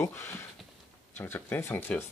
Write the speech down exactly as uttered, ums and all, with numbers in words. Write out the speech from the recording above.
장착된 상태였습니다.